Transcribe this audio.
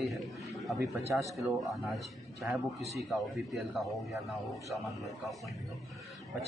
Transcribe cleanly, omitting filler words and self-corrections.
है। अभी 50 किलो अनाज, चाहे वो किसी का हो, BPL का हो या ना हो, सामान्य वर्ग का हो, कोई भी हो,